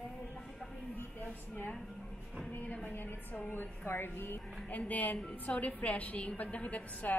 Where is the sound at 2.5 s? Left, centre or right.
Left.